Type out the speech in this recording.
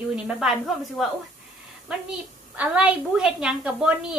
อยู่นี่แม่บ้านมีความรู้สึกว่า โอ๊ย มันมีอะไรบุ เฮ็ดหยังก็บ่เนี